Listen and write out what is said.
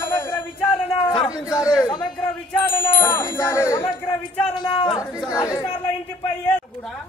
సమగ్ర విచారణ, సమగ్ర విచారణ, సమగ్ర విచారణ. అధికారుల ఇంటిపై కూడా.